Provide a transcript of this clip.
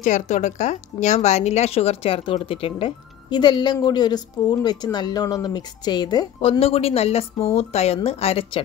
ചേർത്ത് കൊടുക്കുക. ഞാൻ വാനില ഷുഗർ ചേർത്ത് കൊടുത്തിട്ടുണ്ട്. ഇതെല്ലാം കൂടി ഒരു സ്പൂൺ വെച്ച് നല്ലോണം ഒന്ന് മിക്സ് ചെയ്ത് ഒന്നുകൂടി നല്ല സ്മൂത്തായി ഒന്ന് അരച്ചെടുക്കാം.